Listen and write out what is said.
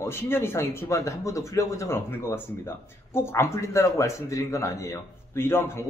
10년 이상 이렇게 해봤는데 한 번도 풀려본 적은 없는 것 같습니다. 꼭 안 풀린다라고 말씀드린 건 아니에요. 또 이러한 방법.